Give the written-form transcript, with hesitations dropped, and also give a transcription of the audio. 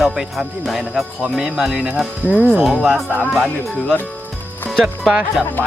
เราไปทำที่ไหนนะครับ คอมเมนต์มาเลยนะครับ 2 วัน 3 วัน 1 คืนก็ จัดไป จัดไป